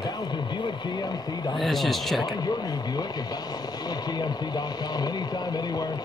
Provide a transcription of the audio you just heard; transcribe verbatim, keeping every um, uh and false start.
Bowser Buick G M C dot com. Let's just check it. Find your new Buick at Bowser Buick G M C dot com anytime, anywhere.